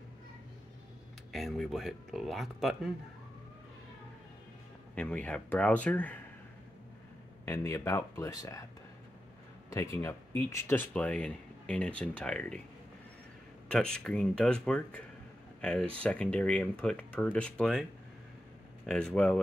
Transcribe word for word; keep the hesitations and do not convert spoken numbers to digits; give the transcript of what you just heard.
And we will hit the lock button, and we have browser and the About Bliss app taking up each display in, in its entirety. Touchscreen does work as secondary input per display, as well.